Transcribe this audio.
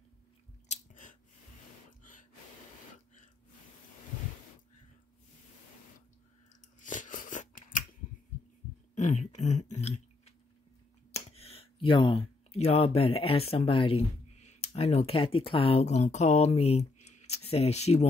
Y'all better ask somebody. I know Kathy Cloud gonna call me, saying she won't.